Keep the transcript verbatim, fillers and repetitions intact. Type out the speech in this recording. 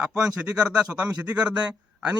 आपण शेती करता, स्वतः मी शेती करत आहे आणि.